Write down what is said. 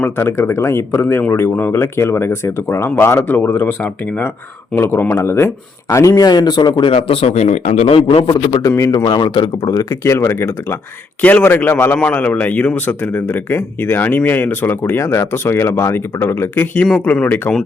தடுக்கிறதுக்கெல்லாம் இப்போ இருந்தே உங்களுடைய உணவுகளை கேழ்வரகு சேர்த்துக்கொள்ளலாம். வாரத்தில் ஒரு தடவை சாப்பிட்டீங்கன்னா உங்களுக்கு ரொம்ப நல்லது. அனிமியா என்று சொல்லக்கூடிய ரத்த சோகை நோய், அந்த நோய் குணப்படுத்தப்பட்டு மீண்டும் வராமல் தடுக்கப்படுவதற்கு கேழ்வரகு எடுத்துக்கலாம். கேழ்வரகுல வளமான அளவில் இரும்பு சத்து நிறைந்திருக்கு. இது அனிமியா என்று சொல்லக்கூடிய அந்த ரத்த சோகையால் பாதிக்கப்பட்டவர்களுக்கு ஹீமோகுளோபினுடைய கவுண்ட்